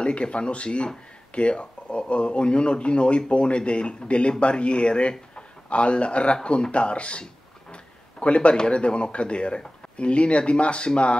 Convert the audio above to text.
Che fanno sì che ognuno di noi pone delle barriere al raccontarsi. Quelle barriere devono cadere. In linea di massima.